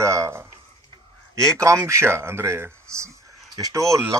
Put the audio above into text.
ಏಕಾಂಶ ಅಂದ್ರೆ ಎಷ್ಟೋ.